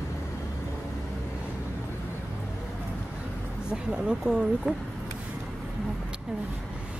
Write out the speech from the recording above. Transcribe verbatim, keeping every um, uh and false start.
زحلق لكم اوريكم هنا.